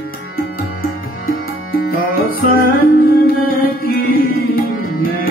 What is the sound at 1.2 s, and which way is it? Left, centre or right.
Music, left.